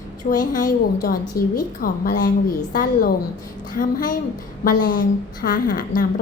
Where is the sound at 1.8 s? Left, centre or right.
Left.